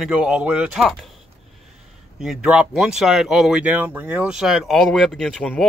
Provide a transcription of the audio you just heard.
Go all the way to the top. You can drop one side all the way down, bring the other side all the way up against one wall.